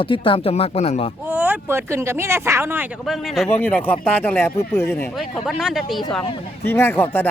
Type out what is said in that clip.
ติดตามจะมักปานนั้นบ่ โอ้ยเปิดขึ้นก็มีแต่สาวน้อยเจ้าก็เบิ่งแน่น่ะ แต่ว่างี้ดอกขอบตาเจ้าแหล่ปื้อๆอยู่นี่ โอ้ยขอยบ่นอนแต่ตี 2 พุ่น ทีมงานขอบตา